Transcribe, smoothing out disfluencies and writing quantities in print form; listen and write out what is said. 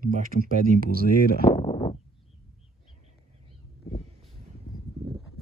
Embaixo de um pé de embuzeira.